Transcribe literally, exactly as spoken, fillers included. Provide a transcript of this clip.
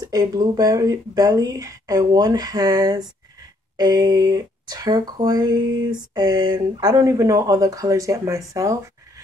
A blueberry belly, and one has a turquoise, and I don't even know all the colors yet myself.